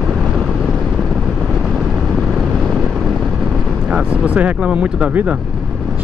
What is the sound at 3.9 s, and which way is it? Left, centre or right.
Speech, centre.